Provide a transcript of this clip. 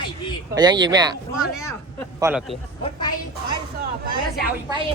อันยังอีกแม่ พอแล้ว พ่อเราตี ไป ไปสอบไป แม่เสียวอีกไป